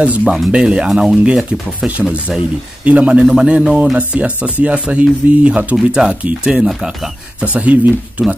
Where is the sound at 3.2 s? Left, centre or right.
Centre.